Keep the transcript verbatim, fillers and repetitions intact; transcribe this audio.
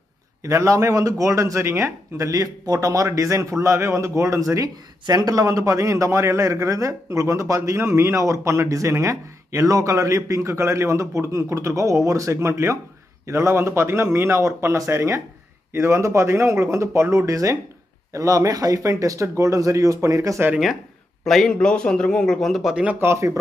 இது எல்லாமே வந்து கோல்டன் சரிங்க. இந்த லீஃப் போட்ட மாதிரி டிசைன் ஃபுல்லாகவே வந்து கோல்டன் சரி. சென்டரில் வந்து பார்த்தீங்கன்னா இந்த மாதிரி எல்லாம் இருக்கிறது உங்களுக்கு வந்து பார்த்தீங்கன்னா மீனா ஒர்க் பண்ண டிசைனுங்க. எல்லோ கலர்லேயும் பிங்க் கலர்லேயும் வந்து கொடுத்துருக்கோம் ஒவ்வொரு செக்மெண்ட்லேயும். இதெல்லாம் வந்து பார்த்தீங்கன்னா மீனா ஒர்க் பண்ண சாரீங்க. இது வந்து பார்த்தீங்கன்னா உங்களுக்கு வந்து பல்லு டிசைன் எல்லாமே ஹைஃபைன் டெஸ்டட் கோல்டன் சரி யூஸ் பண்ணியிருக்க சாரீங்க. ப்ளைன் ப்ளவுஸ் வந்துருங்க உங்களுக்கு வந்து பார்த்தீங்கன்னா காஃபி.